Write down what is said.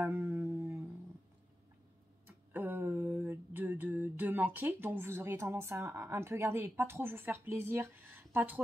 De manquer. Donc vous auriez tendance à un peu garder et pas trop vous faire plaisir, pas trop.